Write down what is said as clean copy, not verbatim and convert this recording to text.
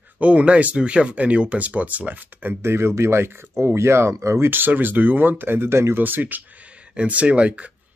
oh nice, do you have any open spots left? And they will be like, oh yeah, which service do you want? And then you will switch and say like,